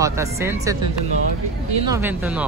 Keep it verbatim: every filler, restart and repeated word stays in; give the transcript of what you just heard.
Ó, tá cento e setenta e nove reais e noventa e nove centavos.